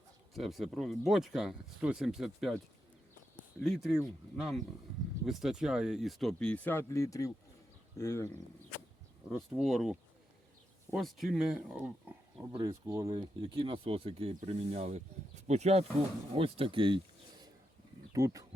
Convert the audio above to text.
Це все просто. Бочка 175 літрів. Нам вистачає і 150 літрів роствору. Ось чим ми обрискували, які насосики приміняли. Спочатку ось такий. Тут.